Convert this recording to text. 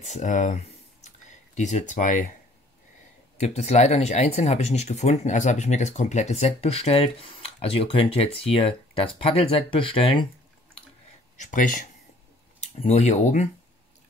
Diese zwei gibt es leider nicht einzeln, habe ich nicht gefunden, also habe ich mir das komplette Set bestellt. Also ihr könnt jetzt hier das Paddelset bestellen, sprich nur hier oben.